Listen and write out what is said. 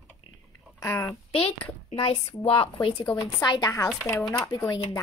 A big, nice walkway to go inside the house, but I will not be going in that.